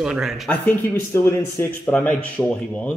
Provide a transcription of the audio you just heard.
Still in range. I think he was still within 6, but I made sure he was.